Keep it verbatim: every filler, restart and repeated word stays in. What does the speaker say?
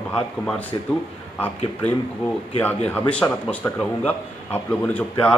प्रभात कुमार सेतु आपके प्रेम को के आगे हमेशा नतमस्तक रहूंगा। आप लोगों ने जो प्यार।